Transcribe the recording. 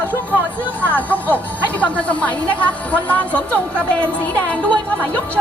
ช่วงคอเสื้อผ้าตรงอกให้มีความทันสมัยนะคะท่อนล่างสวมโจงกระเบนสีแดงด้วยผ้าไหมยก